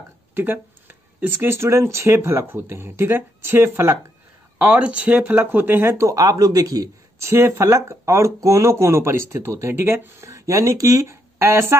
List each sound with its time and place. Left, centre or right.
0.3 s speech: right
4.6 s speech: centre; by 6.9 s right
7.2 s speech: right